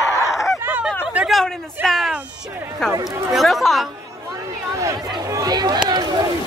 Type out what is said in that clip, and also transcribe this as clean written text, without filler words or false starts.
They're going in the sound. Go. Real talk.